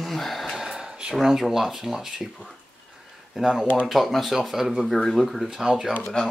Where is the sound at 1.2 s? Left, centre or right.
Centre.